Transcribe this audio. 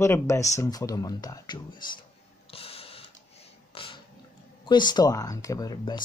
Potrebbe essere un fotomontaggio questo. Questo anche potrebbe essere.